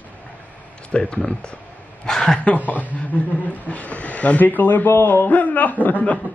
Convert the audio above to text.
Statement. Don't tickle your ball. No.